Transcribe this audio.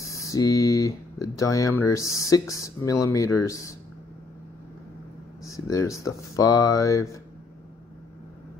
See, the diameter is 6 millimeters. See, there's the 5.